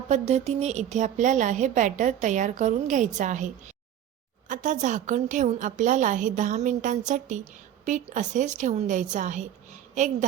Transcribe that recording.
पद्धतीने इथे आपल्याला हे बॅटर तयार करून घ्यायचं आहे. आता झाकण ठेवून आपल्याला हे 10 मिनिटांसाठी पीठ असेच ठेवून द्यायचं आहे. एक